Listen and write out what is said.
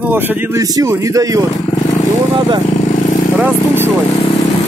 Лошадиную силу не дает. Его надо раздушивать.